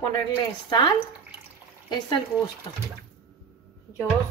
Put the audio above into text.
Ponerle sal, es al gusto. Yo